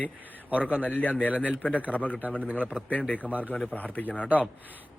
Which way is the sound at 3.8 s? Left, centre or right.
Left.